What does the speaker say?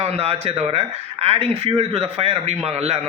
வந்து ஆச்சே தவிர, adding fuel to the fire அப்படிம்பாங்கல்ல, அந்த.